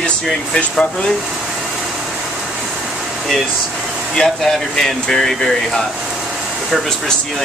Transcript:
To searing fish properly is you have to have your pan very, very hot. The purpose for sealing